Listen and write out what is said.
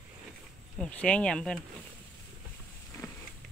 โอ้ เสียงหยำเพิ่น